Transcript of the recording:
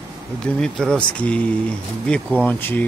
Дмитровский, бекончик.